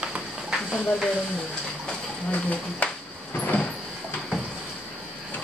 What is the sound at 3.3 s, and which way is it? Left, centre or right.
Vehicle, left.